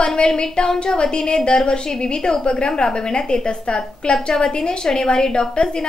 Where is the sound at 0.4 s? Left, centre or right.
Left.